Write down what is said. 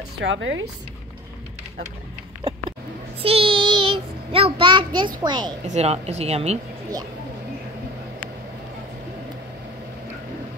Strawberries? Okay. Cheese. No, back this way. Is it on? Is it yummy? Yeah.